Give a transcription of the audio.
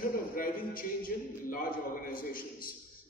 Of driving change in large organizations.